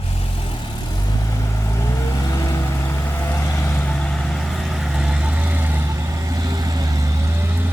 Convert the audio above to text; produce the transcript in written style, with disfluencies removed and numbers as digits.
(no speech)